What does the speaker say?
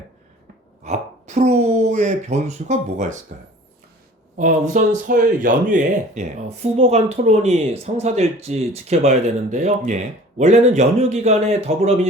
앞으로의 변수가 뭐가 있을까요? 우선 설 연휴에 예. 후보 간 토론이 성사될지 지켜봐야 되는데요. 예. 원래는 연휴 기간에 더불어민주당